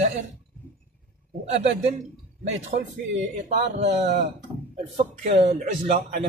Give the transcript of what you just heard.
وأبدا ما يدخل في إطار الفك العزلة على.